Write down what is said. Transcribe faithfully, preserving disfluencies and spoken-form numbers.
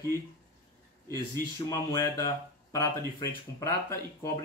Aqui existe uma moeda prata de frente com prata e cobre.